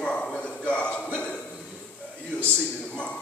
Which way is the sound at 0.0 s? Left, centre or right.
Left.